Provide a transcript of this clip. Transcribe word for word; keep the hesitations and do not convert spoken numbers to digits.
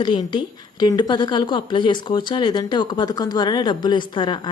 ఏంటి, రెండు పథకాలకు అప్లై చేసుకోవచ్చా, లేదంటే ఒక పథకం ద్వారానే డబ్బులు ఇస్తారా?